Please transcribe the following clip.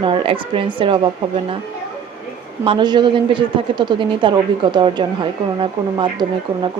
এক্সপিরিয়েন্সের অভাব হবে না। মানুষ যতদিন বেঁচে থাকে ততদিনই তার অভিজ্ঞতা অর্জন হয় কোনো না কোনো মাধ্যমে, কোনো না।